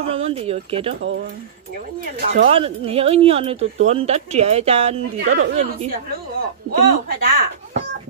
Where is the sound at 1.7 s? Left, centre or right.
Right.